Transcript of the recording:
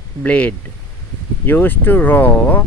Blade used to row.